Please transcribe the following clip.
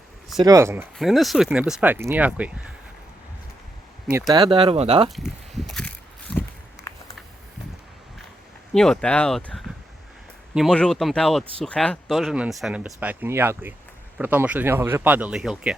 Серйозно, не несуть небезпеки ніякої. Ні те дерево, да? Ні оте от. Ні, може, от там те от сухе теж не несе небезпеки ніякої. При тому, що з нього вже падали гілки.